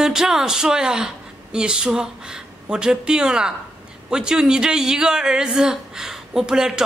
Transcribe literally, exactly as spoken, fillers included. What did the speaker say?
能这样说呀？你说我这病了，我就你这一个儿子，我不来找。